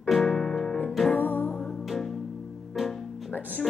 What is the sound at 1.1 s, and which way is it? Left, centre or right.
Music, left.